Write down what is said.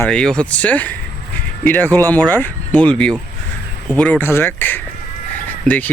আর এই হচ্ছে ইটাখোলা মোড়ার মূল ভিউ। উপরে ওঠা যাক, দেখি।